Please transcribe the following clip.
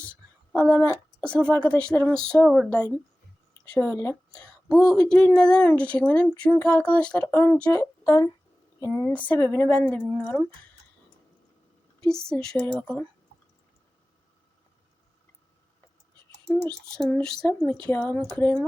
Vallahi ben sınıf arkadaşlarımın serverdayım. Şöyle. Bu videoyu neden önce çekmedim? Çünkü arkadaşlar önceden, yani sebebini ben de bilmiyorum. Bitsin şöyle bakalım. Şunu söndürsem mi ki ya? Ama krem.